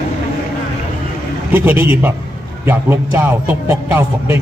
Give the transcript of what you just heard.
ที่เคยได้ยินแบบอยากล้มเจ้าต้องปกเก้าสองเด้ง